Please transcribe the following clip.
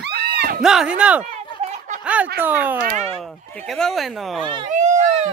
No, si no. ¡Alto! Que quedó bueno.